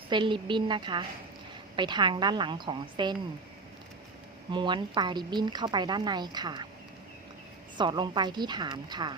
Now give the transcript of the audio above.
เส้นริบบิ้นนะคะ ไปทางด้านหลังของเส้น ม้วนปลายริบบิ้นเข้าไปด้านในค่ะ สอดลงไปที่ฐานค่ะ